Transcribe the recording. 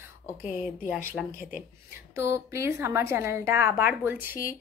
ওকে দিয়ে আসলাম খেতে। তো প্লিজ আমার চ্যানেলটা আবার বলছি,